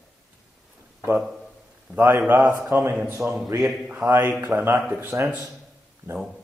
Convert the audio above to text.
But thy wrath coming in some great, high, climactic sense? No.